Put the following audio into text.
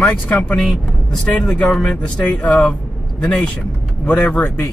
Mike's company, the state of the government, the state of the nation, whatever it be.